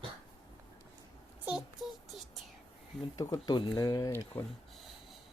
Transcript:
มันตุ๊กตุ่นเลยคน